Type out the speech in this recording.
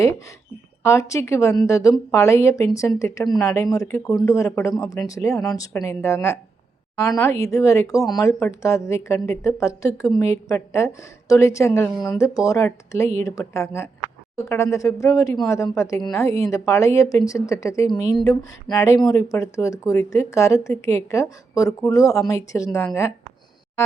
ஆட்சிக்கு வந்ததும் பழைய பென்ஷன் திட்டம் நடைமுறைக்கு கொண்டு வரப்படும் அப்படின்னு சொல்லி அனௌன்ஸ் பண்ணியிருந்தாங்க. ஆனால் இதுவரைக்கும் அமல்படுத்தாததை கண்டித்து 10க்கும் மேற்பட்ட தொழிற்சங்கங்கள் வந்து போராட்டத்தில் ஈடுபட்டாங்க. கடந்த பிப்ரவரி மாதம் பார்த்திங்கன்னா இந்த பழைய பென்ஷன் திட்டத்தை மீண்டும் நடைமுறைப்படுத்துவது குறித்து கருத்து கேட்க ஒரு குழு அமைச்சிருந்தாங்க.